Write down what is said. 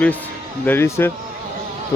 Police দাঁড়িয়েছে। তো।